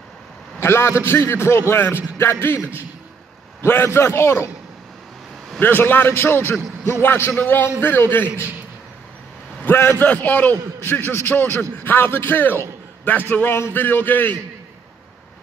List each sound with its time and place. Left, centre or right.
0.6 s a man's voice: left
5.6 s a man's voice: left
9.7 s a man's voice: left